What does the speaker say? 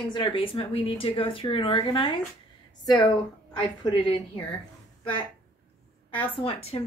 Things in our basement we need to go through and organize. So I put it in here. But I also want Tim